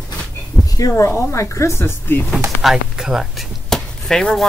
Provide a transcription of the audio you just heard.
Here are all my Christmas DVDs I collect. Favorite one.